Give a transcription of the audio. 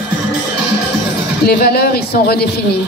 Les valeurs y sont redéfinies.